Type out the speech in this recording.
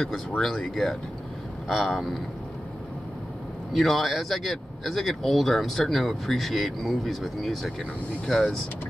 Was really good. You know, as I get older, I'm starting to appreciate movies with music in them because